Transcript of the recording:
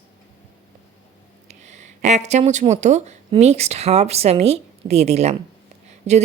1 চামচ মতো mixed herbs আমি দিয়ে দিলাম। যদি